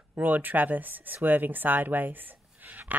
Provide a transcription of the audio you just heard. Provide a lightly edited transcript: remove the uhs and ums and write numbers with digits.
Roared Travis, swerving sideways.